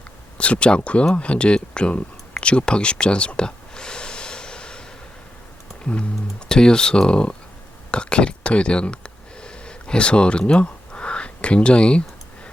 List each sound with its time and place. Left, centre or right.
0.3 s speech: centre
5.8 s typing: centre
6.5 s speech: centre
7.9 s a sound: centre